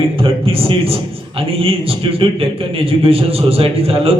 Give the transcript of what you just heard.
30 seats आणि ही institute Deccan education society चालवते.